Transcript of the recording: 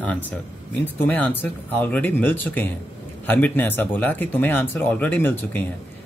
Answer means तुम्हें answer already मिल चुके हैं। हर्मिट ने ऐसा बोला कि तुम्हें आंसर ऑलरेडी मिल चुके हैं।